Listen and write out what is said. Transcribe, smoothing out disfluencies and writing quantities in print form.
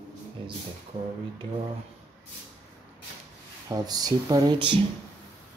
Here's the corridor. Have separate.